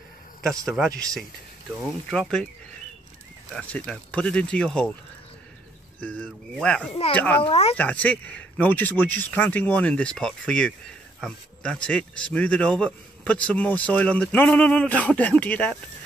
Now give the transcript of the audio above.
That's the radish seed. Don't drop it. That's it now. Put it into your hole. Well done. That's it. No, we're just planting one in this pot for you. That's it. Smooth it over. Put some more soil on the... No, no, no, no, no, don't empty it out.